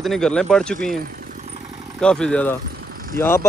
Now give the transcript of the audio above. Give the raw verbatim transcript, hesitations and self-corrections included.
इतनी गरलें पड़ चुकी हैं काफ़ी ज़्यादा यहाँ पर।